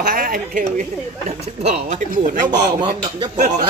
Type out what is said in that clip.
Anh kêu đập chất bò anh buồn. Nó bò mà không đập chất bò.